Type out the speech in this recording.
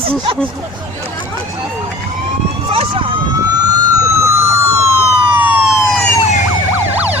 Uważaj!